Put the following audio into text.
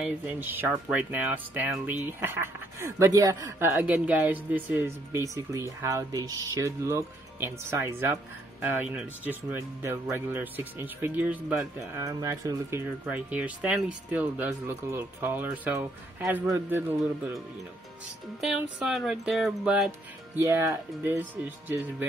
Nice and sharp right now, Stanley. But yeah, again guys, this is basically how they should look and size up. You know, it's just the regular 6-inch figures, but I'm actually looking at it right here. Stanley still does look a little taller, so Hasbro did a little bit of, you know, downside right there, but yeah, this is just very